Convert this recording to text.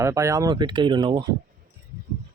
હવે પાછું આમણું ફિટ કર્યું નવું.